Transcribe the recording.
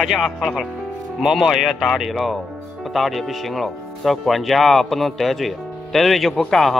再见啊！好了好了，猫猫也要打理喽，不打理不行喽。这管家不能得罪，得罪就不干哈。